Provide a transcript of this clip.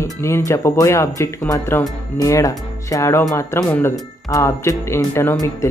నేను చెప్పబోయే ఆబ్జెక్ట్కి మాత్రం నీడ, షాడో మాత్రం ఉండదు. ఆ ఆబ్జెక్ట్ ఏంటనో మీకు.